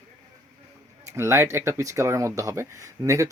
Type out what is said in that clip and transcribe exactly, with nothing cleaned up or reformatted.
Light একটা pitch কালারের মধ্যে হবে। নেকের।